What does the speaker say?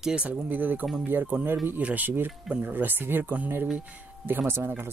¿Quieres algún video de cómo enviar con Nearby y recibir con Nearby? Déjame saber acá en los